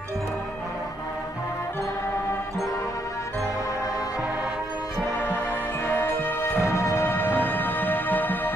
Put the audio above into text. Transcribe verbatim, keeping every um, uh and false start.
(no speech)